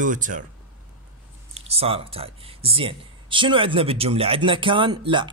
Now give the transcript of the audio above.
صارت هاي. زين، شنو عندنا بالجملة؟ عندنا can؟ لا.